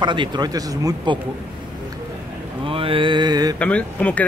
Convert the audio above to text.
Para Detroit eso es muy poco. No, También como que.